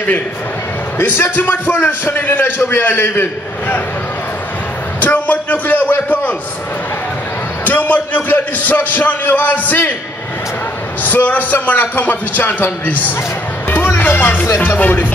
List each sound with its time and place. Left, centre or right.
0.9 s a man's voice: left
5.0 s a sound: left
7.6 s a man's voice: left
11.1 s a man's voice: left